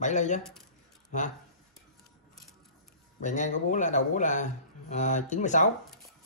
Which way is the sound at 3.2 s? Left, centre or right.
Centre.